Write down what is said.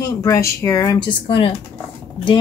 Paintbrush here, I'm just going to